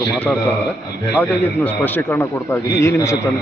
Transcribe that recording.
ಮಾತಾಡ್ತಾ ಇದ್ದಾರೆ. ಹಾಗಾಗಿ ಇದನ್ನು ಸ್ಪಷ್ಟೀಕರಣ ಕೊಡ್ತಾ ಇದ್ದೀನಿ. ಈ ನಿಮಿಷ ತನಕ.